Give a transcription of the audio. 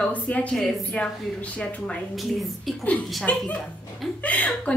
Usiache pia kuirushia tu mahindi. Please, hii kuku ikishafika.